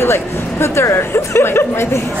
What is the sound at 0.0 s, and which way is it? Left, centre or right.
Speech, left.